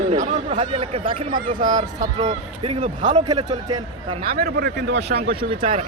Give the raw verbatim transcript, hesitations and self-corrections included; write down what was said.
আনোয়ারপুর হাজি এলাকা দাখিল মাদ্রাসার ছাত্র, তিনি কিন্তু ভালো খেলে চলেছেন। তার নামের উপরে কিন্তু অসংখ্য সুবিচার।